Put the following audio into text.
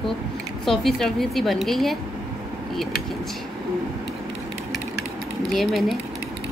तो Sophie Sophie सी बन गई है। ये देखें जी, ये मैंने।